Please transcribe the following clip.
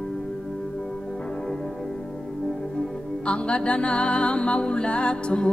An ka dana mawula.